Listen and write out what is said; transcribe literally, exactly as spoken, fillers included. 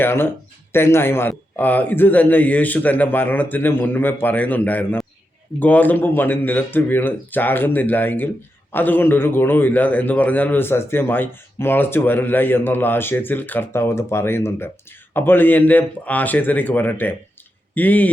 ആണ് തെങ്ങായി മാറി. ഇത് തന്നെ യേശു തന്റെ മരണത്തിന് മുന്നമേ പറയുന്നുണ്ടായിരുന്നു. ഗോതമ്പ് മണി നിലത്ത് വീണ് ചാകുന്നില്ല എങ്കിൽ അതുകൊണ്ടൊരു ഗുണവുമില്ല എന്ന് പറഞ്ഞാൽ ഒരു സസ്യമായി മുളച്ചു വരില്ല എന്നുള്ള ആശയത്തിൽ കർത്താവ് അത് പറയുന്നുണ്ട്. അപ്പോൾ ഇനി എന്റെ ആശയത്തിലേക്ക് വരട്ടെ. ഈ.